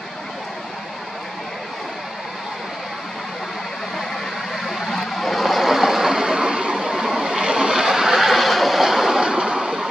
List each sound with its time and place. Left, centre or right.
4.6 s vehicle: centre
9.2 s vehicle: right